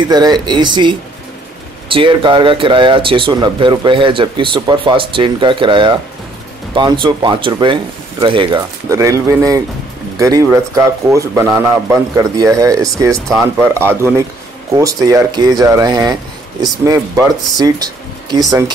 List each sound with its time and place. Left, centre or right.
0.1 s a man's voice: centre